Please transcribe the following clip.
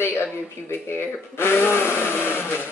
State of your pubic hair.